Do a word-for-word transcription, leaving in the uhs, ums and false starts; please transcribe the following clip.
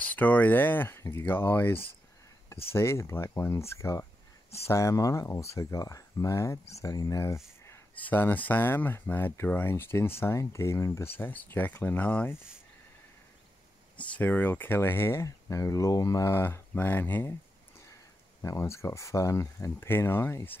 Story there, if you've got eyes to see, the black one's got Sam on it, also got Mad, certainly no Son of Sam, Mad, Deranged, Insane, Demon Possessed, Jekyll and Hyde, serial killer here, no lawnmower man here. That one's got Fun and Pin on it.